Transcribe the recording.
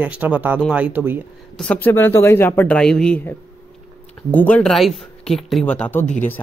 Extra बता दूंगा आई तो भैया। तो सबसे पहले तो गाइस यहाँ पर ड्राइव ही है, गूगल ड्राइव की एक ट्रिक बताता हूँ धीरे से।